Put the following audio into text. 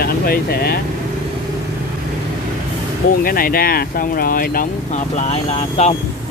Anh Huy sẽ buông cái này ra, xong rồi đóng hộp lại là xong.